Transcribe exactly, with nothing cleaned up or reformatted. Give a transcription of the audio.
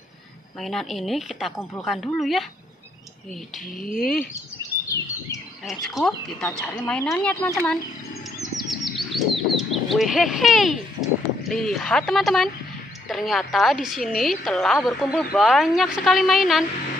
Mainan ini kita kumpulkan dulu ya. Widih. Let's go, kita cari mainannya teman-teman. Wehehe. Lihat teman-teman, ternyata di sini telah berkumpul banyak sekali mainan.